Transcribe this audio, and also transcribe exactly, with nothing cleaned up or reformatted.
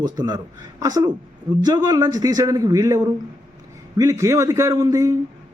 వస్తున్నారు. అసలు ఉద్యోగాల నుంచి తీసేయడానికి వీళ్ళెవరు? వీళ్ళకి ఏం అధికారం ఉంది?